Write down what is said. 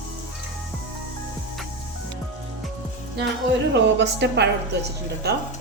ഞാൻ ഒരു റോബസ്റ്റ പഴം എടുത്ത് വെച്ചിട്ടുണ്ട് കേട്ടോ.